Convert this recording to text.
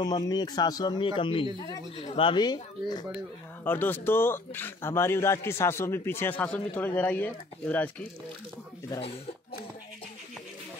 Mummy, एक सासू अम्मी, एक अम्मी भाभी। और दोस्तों हमारी युवराज की सासू अम्मी पीछे है। सासू अम्मी थोड़ा इधर आइए, युवराज की इधर आइए।